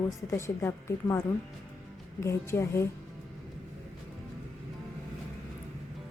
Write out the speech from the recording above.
व्यवस्थित अशी दापटीप मारून घ्यायची आहे.